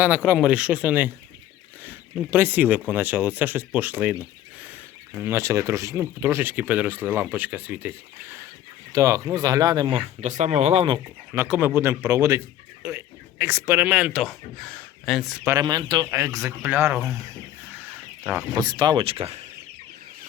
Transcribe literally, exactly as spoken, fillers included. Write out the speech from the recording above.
На крамарі щось вони, ну, присіли поначалу, це щось пошли. Почали трошечки, ну, трошечки підросли, лампочка світить. Так, ну заглянемо до самого головного, на кому ми будемо проводити експерименту. Експерименту екземпляру. Так, подставочка.